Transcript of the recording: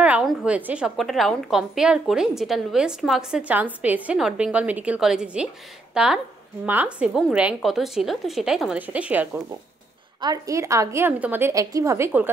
Round হয়েছে সবকটা round compare করে যেটা লোয়েস্ট মার্কসের চান্স পেয়েছে নর্থ বেঙ্গল মেডিকেল কলেজে যে, তার মার্কস এবং র্যাঙ্ক কত ছিল, তো সেটাই তোমাদের সাথে শেয়ার করব। আর এর আগে আমি তোমাদের একইভাবে কলকাতা